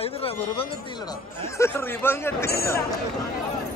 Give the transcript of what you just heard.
Ribbon കെട്ടിയില്ലടാ. Ribbon കെട്ടിയില്ല.